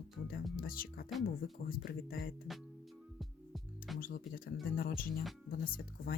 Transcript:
Буде вас чекати, або ви когось привітаєте. Можливо, підете на день народження або на святкування.